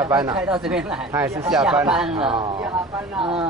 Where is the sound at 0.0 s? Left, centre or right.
Centre.